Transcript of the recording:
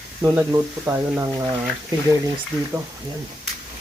Nung nag-load po tayo ng fingerlings dito. Ayan.